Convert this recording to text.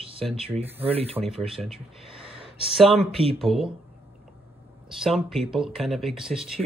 Century, early 21st century, some people kind of exist here.